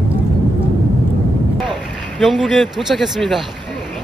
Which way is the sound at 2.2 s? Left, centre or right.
Centre.